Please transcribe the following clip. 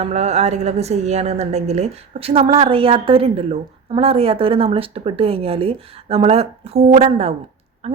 നമ്മൾ ആരെങ്കിലുമൊക്കെ ചെയ്യുകയാണെന്നുണ്ടെങ്കിൽ, പക്ഷെ നമ്മളറിയാത്തവരുണ്ടല്ലോ, നമ്മളറിയാത്തവർ നമ്മളെ ഇഷ്ടപ്പെട്ട് കഴിഞ്ഞാൽ നമ്മളെ കൂടെ ഉണ്ടാവും.